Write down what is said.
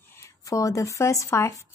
For the first five